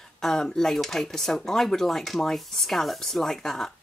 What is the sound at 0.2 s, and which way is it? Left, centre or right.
Speech, centre.